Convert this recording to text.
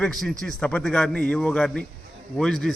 పర్యవేక్షించి స్థపతి గారిని, ఏఓ గారిని, ఓఎస్డి.